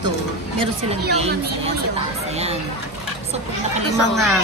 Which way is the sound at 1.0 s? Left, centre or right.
Right.